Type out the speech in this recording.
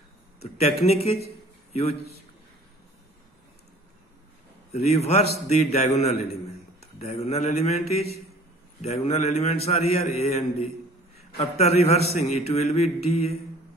The technique is you reverse the diagonal element. Diagonal elements are here A and D. After reversing, it will be DA.